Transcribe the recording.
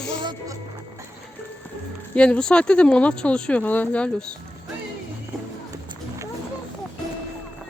Yani bu saatte de manav çalışıyor. Helal olsun.